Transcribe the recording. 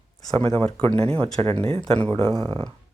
Some ఏదో work ఉండని వచ్చాడండి తను కూడా.